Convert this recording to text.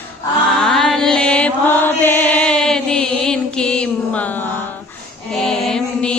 আনলে ভবে দিন কিম্মা এমনি।